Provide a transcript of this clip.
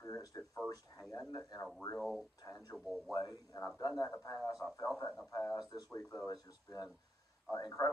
Experienced it firsthand in a real tangible way. And I've done that in the past. I felt that in the past. This week, though, it's just been incredible.